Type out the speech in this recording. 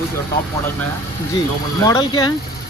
Top model में है जी। Model क्या है?